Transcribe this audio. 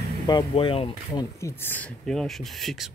Barbed wire on it. You know, should fix.